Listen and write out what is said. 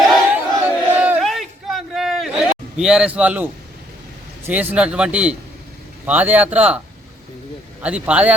జై కాంగ్రెస్. బీఆర్ఎస్ వాళ్ళు చేసినటువంటి పాదయాత్ర, అది పాదయాత్ర.